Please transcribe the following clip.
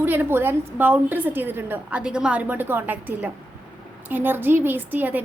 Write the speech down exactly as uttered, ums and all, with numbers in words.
കൂടിയാണ് പോകുന്നത്. And boundary set ചെയ്തിട്ടുണ്ട്, അധികം ആരുമായിട്ട് കോൺടാക്റ്റ് ഇല്ല, എനർജി വേസ്റ്റ് ചെയ്യാതെ.